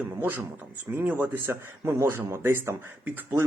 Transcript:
Ми можемо там змінюватися, ми можемо десь там під впливом.